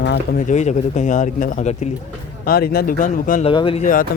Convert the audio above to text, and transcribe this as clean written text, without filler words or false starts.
હા, તમે જોઈ શકો છો કે અહીંયા આ રીતના આગળથી આ રીતના દુકાન બુકાન લગાવેલી છે. આ તમે.